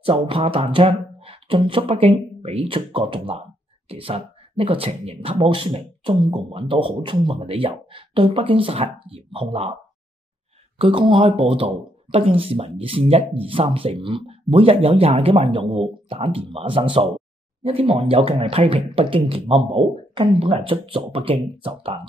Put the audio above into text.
就怕彈窗，進出北京比出國仲難。其實呢個情形恰好說明中共揾到好充分嘅理由對北京實行嚴控啦。據公開報導，北京市民熱線12345每日有20幾萬用戶打電話申訴，一啲網友更係批評北京健康寶根本係出咗北京就彈。